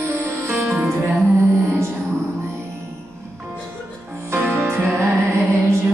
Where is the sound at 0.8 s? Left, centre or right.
Right.